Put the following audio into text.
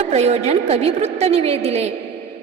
प्रयोजन कविवृत्त निवेदिले.